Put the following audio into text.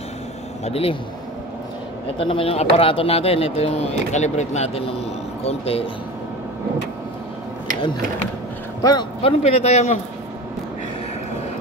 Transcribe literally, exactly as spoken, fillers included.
Madilim. Ito naman yung aparato natin. Ito yung i-calibrate natin ng konti. Yan. Paano, paano pinatayan mo?